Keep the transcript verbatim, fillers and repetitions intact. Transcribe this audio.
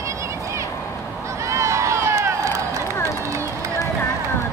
很可惜，一垒打者。